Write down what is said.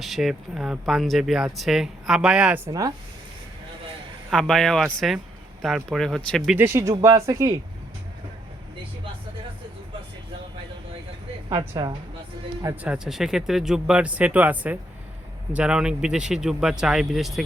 সে পাঞ্জাবি আছে, আবায়া আছে না? আবায়াও আছে। তারপরে হচ্ছে বিদেশি জুব্বা আছে কি? আচ্ছা আচ্ছা আচ্ছা, সেক্ষেত্রে জুব্বার সেটও আছে। যারা অনেক বিদেশি জুব্বা চায় বিদেশ থেকে।